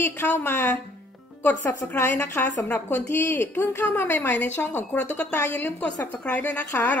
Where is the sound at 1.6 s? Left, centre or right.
Left.